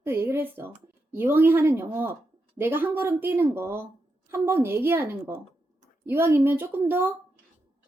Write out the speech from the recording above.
그래서 얘기를 했어. 이왕에 하는 영업, 내가 한 걸음 뛰는 거, 한 번 얘기하는 거, 이왕이면 조금 더.